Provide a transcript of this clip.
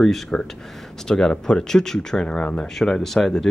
Skirt. Still got to put a choo-choo train around there, should I decide to do.